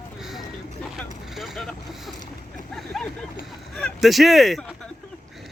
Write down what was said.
দেশি।